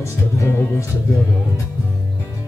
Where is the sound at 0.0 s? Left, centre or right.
Left.